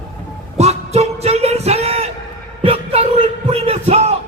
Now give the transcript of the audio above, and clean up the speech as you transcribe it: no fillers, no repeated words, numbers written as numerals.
박종철 열사의 뼈가루를 뿌리면서.